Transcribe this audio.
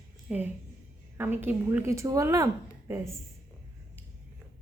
আমি কি ভুল কিছু বললাম? ব্যাস।